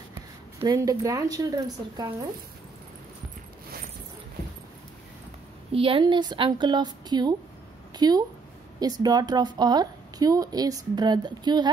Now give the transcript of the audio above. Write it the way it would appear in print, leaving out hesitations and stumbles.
ரெண்டு grand children's இருக்காங்க. N is uncle of Q, Q is daughter of R, Q is brother, Q.